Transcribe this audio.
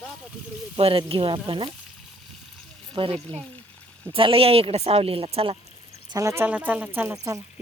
परत घेऊ आपण हा. परत घेऊ. चला या इकडे सावलीला. चला चला चला चला चला चला.